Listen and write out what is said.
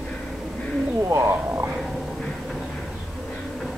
Wow.